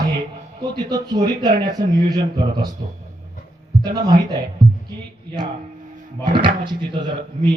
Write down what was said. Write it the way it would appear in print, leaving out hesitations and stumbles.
आहे तो तिथं चोरी करण्याचं नियोजन करत असतो. त्यांना माहित आहे की या बाळूमामाची तिथं जर मी